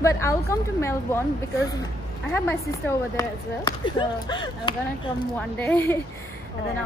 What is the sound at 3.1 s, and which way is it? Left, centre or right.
A woman's voice, centre.